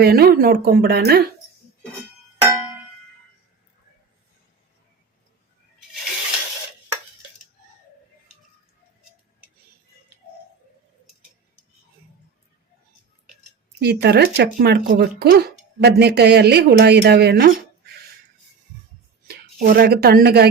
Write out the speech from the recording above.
ಏನು ನೋಡ್ಕೊಂಬಿಡೋಣ. ಈ ಥರ ಚೆಕ್ ಮಾಡ್ಕೋಬೇಕು, ಬದನೆಕಾಯಲ್ಲಿ ಹುಳ ಇದಾವೇನೋ. ಹೊರಗೆ ತಣ್ಣಗಾಗಿ.